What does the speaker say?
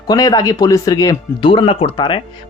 ಕೊನೆಯದಾಗಿ ಪೊಲೀಸರಿಗೆ ದೂರನ್ನ ಕೊಡ್ತಾರೆ.